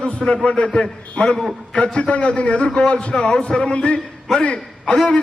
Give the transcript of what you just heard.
చూస్తున్నటువంటి అయితే మనము ఖచ్చితంగా దీన్ని ఎదుర్కోవాల్సిన అవసరం ఉంది. మరి అదే.